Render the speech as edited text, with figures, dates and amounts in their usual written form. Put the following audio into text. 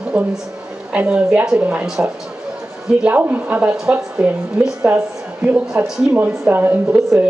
Und eine Wertegemeinschaft. Wir glauben aber trotzdem nicht, dass Bürokratiemonster in Brüssel.